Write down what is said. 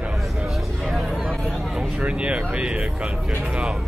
样的一个行程。同时，你也可以感觉到。